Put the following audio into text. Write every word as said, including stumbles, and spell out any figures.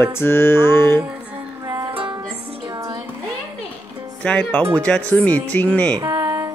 汁。在保姆家吃米筋呢。